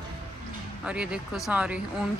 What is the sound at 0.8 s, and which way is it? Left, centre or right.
Speech, centre.